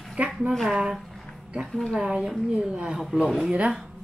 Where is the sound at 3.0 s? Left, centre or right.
Centre.